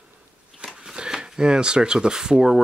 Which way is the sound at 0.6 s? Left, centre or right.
Centre.